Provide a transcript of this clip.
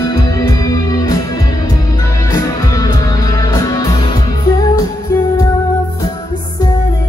Can we get off from the city?